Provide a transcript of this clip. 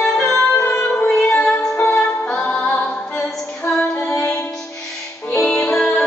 Bàta is carraig, eile.